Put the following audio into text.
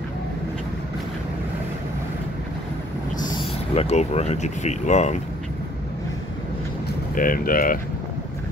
It's like over 100 feet long. And